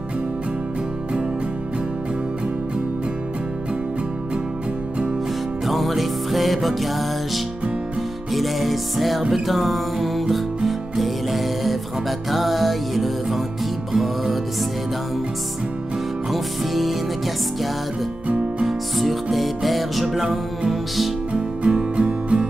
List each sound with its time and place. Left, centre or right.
5.7 s music: centre
16.3 s music: centre
18.7 s music: centre
21.3 s music: right